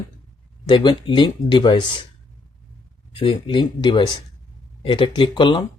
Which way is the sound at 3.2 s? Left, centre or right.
Left.